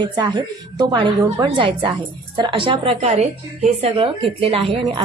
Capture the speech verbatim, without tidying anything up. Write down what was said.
आहे, तो पाणी घेऊन पण जायचं आहे. तर अशा प्रकारे हे सगळं घेतलेलं आहे आणि.